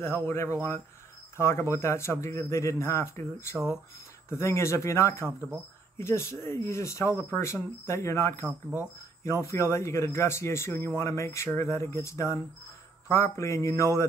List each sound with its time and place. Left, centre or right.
0.0 s speech: left
8.5 s speech: centre
9.2 s speech: left